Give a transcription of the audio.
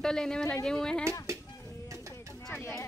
तो लेने में लगे हुए हैं।